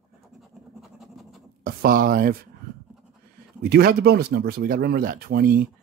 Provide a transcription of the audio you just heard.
A 5. We do have the bonus number, so we got to remember that. 20.